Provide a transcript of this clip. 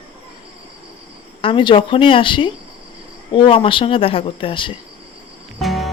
আমি যখনই আসি ও আমার সঙ্গে দেখা করতে আসে।